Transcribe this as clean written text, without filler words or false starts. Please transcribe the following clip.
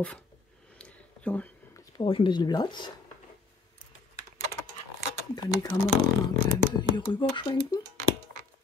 So, jetzt brauche ich ein bisschen Platz. Ich kann die Kamera auch mal ein klein bisschen hier rüber schwenken.